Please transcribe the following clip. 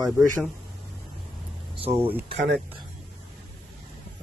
Vibration. So it connect.